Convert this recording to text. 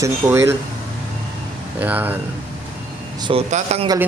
Coil. Ayan. So, tatanggalin.